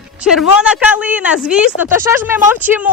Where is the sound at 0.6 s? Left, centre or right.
Centre.